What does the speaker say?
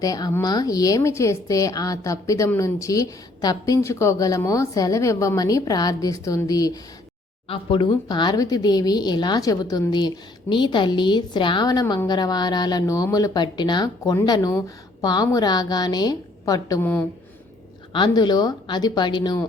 అమ్మ, ఏమి చేస్తే ఆ తప్పిదం నుంచి తప్పించుకోగలమో సెలవివ్వమని ప్రార్థిస్తుంది. అప్పుడు పార్వతీదేవి ఇలా చెబుతుంది: నీ తల్లి శ్రావణ మంగళవారాల నోములు పట్టిన కుండను పాము రాగానే పట్టుము, అందులో అది పడిను.